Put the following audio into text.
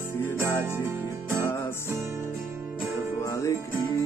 Cidade que passa, levo alegria.